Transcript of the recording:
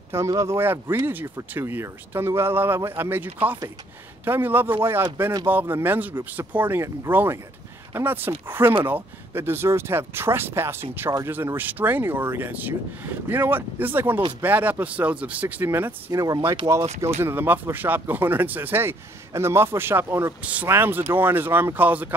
Tell him you love the way I've greeted you for 2 years. Tell him the way I love I made you coffee. Tell him you love the way I've been involved in the men's group, supporting it and growing it. I'm not some criminal that deserves to have trespassing charges and a restraining order against you. But you know what? This is like one of those bad episodes of 60 Minutes, you know, where Mike Wallace goes into the muffler shop owner and says, hey, and the muffler shop owner slams the door on his arm and calls the cops.